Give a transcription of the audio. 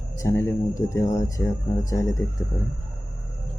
চ্যানেলের মধ্যে দেওয়া আছে, আপনারা চাইলে দেখতে পারেন।